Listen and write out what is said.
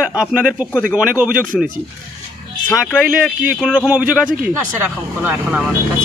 আপনাদের পক্ষ থেকে অনেক অভিযোগ শুনেছি, সাঁকরাইলে কি কোনো রকম অভিযোগ আছে কি? না, সেরকম কোনো এখন আমাদের কাছে।